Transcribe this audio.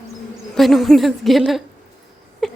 पण होऊनच गेलं.